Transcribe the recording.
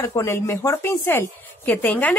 Con el mejor pincel que tengan.